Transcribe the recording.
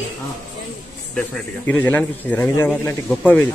డెఫినెట్గా. ఈరోజు ఎలా అనిపించింది రవీంద్రభారతి లాంటి గొప్ప వేదిక?